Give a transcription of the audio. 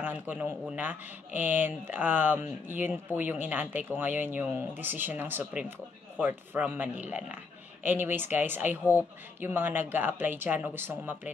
Ko nung una. And yun po yung inaantay ko ngayon, yung decision ng Supreme Court from Manila na. Anyways guys, I hope yung mga nag-a-apply dyan o gustong umapply.